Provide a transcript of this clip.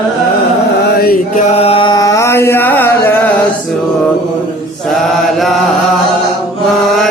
আলাইকা ইয়া রাসূল সালাম।